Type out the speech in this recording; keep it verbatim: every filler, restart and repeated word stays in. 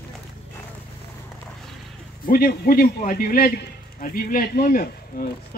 Будем, будем объявлять, объявлять номер.